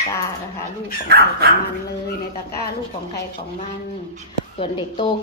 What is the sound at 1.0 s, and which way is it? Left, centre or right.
Speech, right.